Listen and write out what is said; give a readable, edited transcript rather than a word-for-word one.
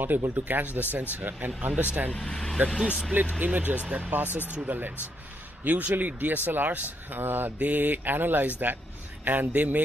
Not able to catch the sensor and understand the two split images that passes through the lens. Usually DSLRs, they analyze that and they make